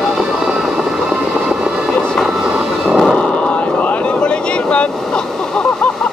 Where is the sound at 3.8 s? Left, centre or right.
Left.